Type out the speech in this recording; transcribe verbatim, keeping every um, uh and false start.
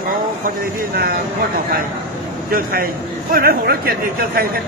เขาเขาจะได้พิจารณางวดต่อไป เจอใครก็ร้อยหกร้อยเจ็ดเนี่ยเจอใครเพชร